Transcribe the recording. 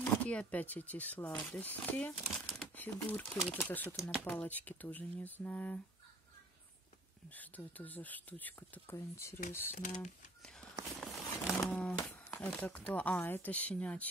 И опять эти сладости, фигурки. Вот это что-то на палочке, тоже не знаю. Что это за штучка такая интересная. Это кто? А, это щенячий.